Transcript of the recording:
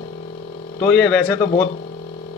तो ये वैसे तो बहुत।